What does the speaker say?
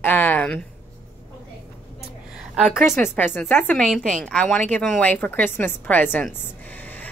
Christmas presents. That's the main thing. I want to give them away for Christmas presents.